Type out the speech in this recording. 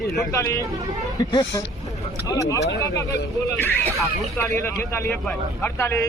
47, 47 એટલે 46, એક ભાઈ 48.